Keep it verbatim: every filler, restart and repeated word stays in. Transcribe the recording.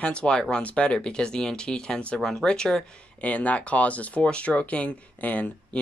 Hence why it runs better, because the E N T tends to run richer, and that causes four-stroking and, you